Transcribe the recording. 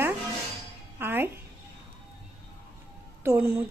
আর তরমুজ।